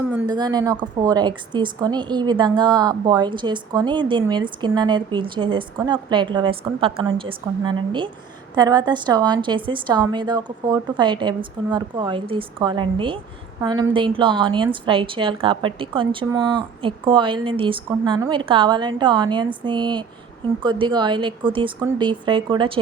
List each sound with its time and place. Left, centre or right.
0.1 s a woman's voice: centre